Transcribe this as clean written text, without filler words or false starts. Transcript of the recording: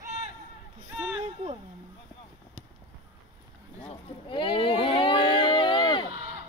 Pa što ne guramo?